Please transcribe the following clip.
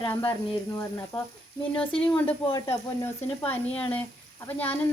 വരാൻ പറഞ്ഞിരുന്നു പറഞ്ഞു. അപ്പോൾ മിന്നൂസിനെയും കൊണ്ട് പോകട്ടോ, പൊന്നൂസിന് പനിയാണ്. അപ്പം ഞാൻ.